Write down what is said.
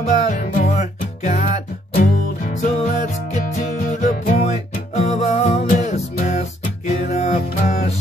About it more. Got old, so let's get to the point of all this mess. Get off my